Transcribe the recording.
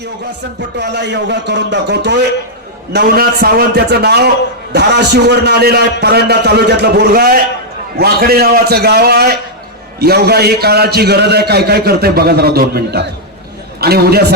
योगासनपटू आला, योगा करून दाखवतोय. नवनाथ सावंत त्याचं नाव, धाराशिववरून आलेला आहे, परंडा तालुक्यातला पोरगा आहे, वाकडे नावाचं गाव आहे. योगा ही काळाची गरज आहे. काय काय करतोय बघा जरा 2 मिनिटात. आणि उद्या.